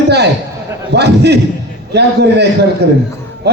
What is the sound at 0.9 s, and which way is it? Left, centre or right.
Speech, right.